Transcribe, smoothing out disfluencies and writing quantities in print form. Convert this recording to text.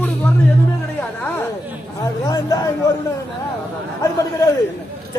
எதுவுமே கிடையாதா? அதெல்லாம் இருந்தா இங்க வருவேன். அது மட்டும் கிடையாது.